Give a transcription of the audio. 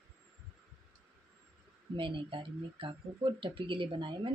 मैं नहीं खा रही, मैं काकू को टप्पी के लिए बनाया मैंने।